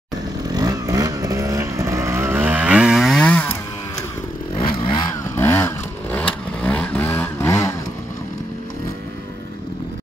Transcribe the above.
(no speech)